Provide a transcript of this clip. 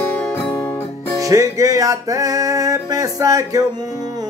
Cheguei até pensar que o mundo